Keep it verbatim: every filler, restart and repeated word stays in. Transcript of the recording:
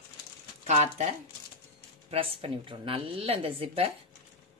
காற்றை ப்ரெஸ் பண்ணி விட்டுரும். நல்லா இந்த ஜிப்பை.